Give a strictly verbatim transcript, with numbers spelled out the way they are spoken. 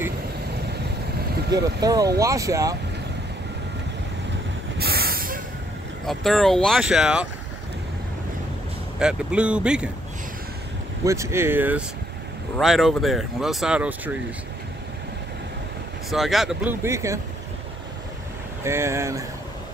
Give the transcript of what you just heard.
To get a thorough washout, a thorough washout at the Blue Beacon, which is right over there on the other side of those trees. So I got the Blue Beacon, and